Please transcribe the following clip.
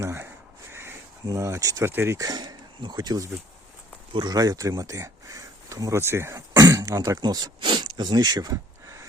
На четвертий рік, ну, хотілося б урожай отримати. В тому році антракноз знищив.